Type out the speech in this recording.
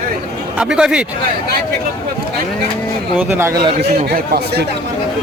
আপনি কয় ফিট? আমি বহুদিন আগে লাগিয়েছিল ভাই, 5 ফিট।